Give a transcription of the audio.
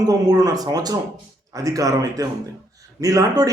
ఇంకో 3.5 సంవత్సరం అధికారం అయితే ఉంది. నీలాంటి.